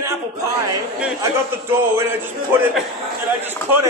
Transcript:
Apple pie. I got the dough and I just put it.